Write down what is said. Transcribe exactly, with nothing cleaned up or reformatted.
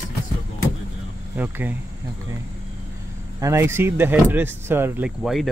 Seats still go all the way down. Okay, okay. And I see the headrests are like wider.